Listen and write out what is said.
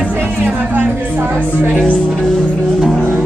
Titanium, I find guitar strings.